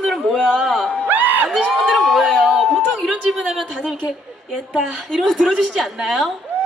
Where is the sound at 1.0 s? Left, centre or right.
Right.